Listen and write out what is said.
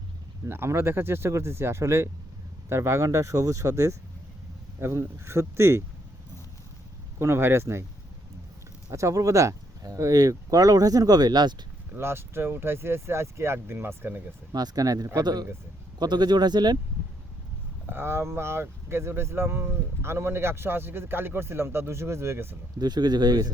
আমরা দেখার চেষ্টা করতেছি আসলে তার বাগানটা সবুজ সতেজ এবং সত্যি কোনো ভাইরাস নাই। আচ্ছা অপূর্বদা, হ্যাঁ। এই করলা উঠাইছেন কবে লাস্ট? লাস্টে উঠাইছি হচ্ছে আজকে একদিন মাঝখানে গেছে। মাঝখানে একদিন। কত একদিন গেছে। কত কেজি উঠাইছিলেন? কেজি উঠেছিলাম আনুমানিক 180 কেজি, কালি করছিলাম, তা 200 কেজি হয়ে গেছিল। 200 কেজি হয়ে গেছে।